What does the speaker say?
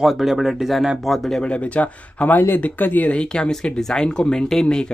बहुत बढ़िया बढ़िया डिज़ाइन है, बहुत बढ़िया बढ़िया बेचा। हमारे लिए दिक्कत ये रही कि हम इसके डिज़ाइन को मेंटेन नहीं कर।